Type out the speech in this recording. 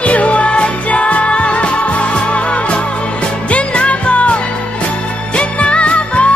You were down. Didn't I, boy? Didn't I, boy?